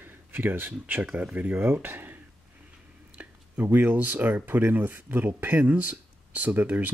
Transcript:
If you guys can check that video out. The wheels are put in with little pins so that there's